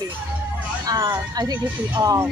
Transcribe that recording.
I think if we all